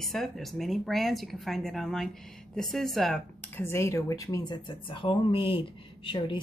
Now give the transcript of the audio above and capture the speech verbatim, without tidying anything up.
There's many brands. You can find it online. This is a caseiro, which means it's, it's a homemade chorizo.